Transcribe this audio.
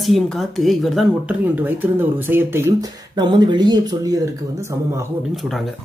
காத்து இவர்தான் ஒற்றர் என்று வைத்திருந்த ஒரு விஷயத்தையும் நாம் வந்து வெளியே சொல்லியதற்கு வந்து சமமாகும் அப்படின்னு சொல்றாங்க.